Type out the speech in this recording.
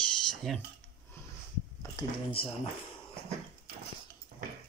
Ayan. Pati din sa ano.